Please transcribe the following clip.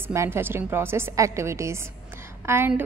Manufacturing process activities. And